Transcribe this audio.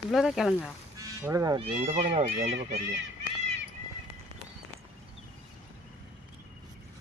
இவ்வளோதான் கிழங்கா? அவ்வளோதான் வருது. இந்த பக்கம் தான் வருது, அந்த பக்கம் வரலையே.